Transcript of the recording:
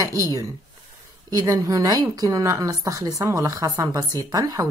إذا هنا يمكننا أن نستخلص ملخصا بسيطا حول.